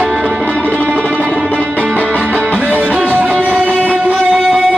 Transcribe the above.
وين الحبيب؟